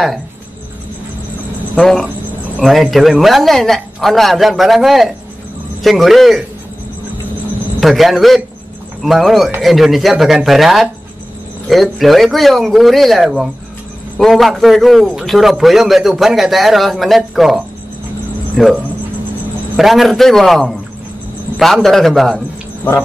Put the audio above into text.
Wong ngene dhewe mulane nek ana azan barang kowe sing ngguri bagian wit mau Indonesia bagian barat. Lho iku ya ngguri lah wong. Wong waktu iku Surabaya mbek Tuban KTR 12 menit kok. Lho. Ora ngerti wong. Paham ta ora sampean? Ora.